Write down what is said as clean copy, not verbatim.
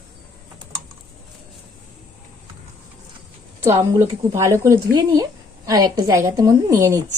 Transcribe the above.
তো আমগুলোকে খুব ভালো করে ধুয়ে নিয়ে আর একটা জায়গাতে মধ্যে নিয়ে নিচ্ছি।